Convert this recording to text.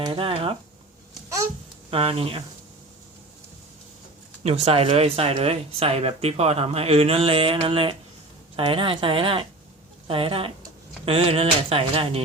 ได้ครับ นี่อ่ะ หนูใส่เลยใส่เลย ใส่แบบที่พ่อทำให้เออนั่นแหละนั่นแหละ ใส่ได้ใส่ได้ ใส่ได้ เออนั่นแหละใส่ได้นี่